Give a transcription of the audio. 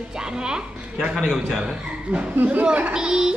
विचार है। क्या खाने का विचार है? रोटी।